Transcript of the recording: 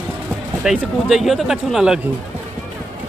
तो ऐसे कूद जाइए तो कछु ना लगी।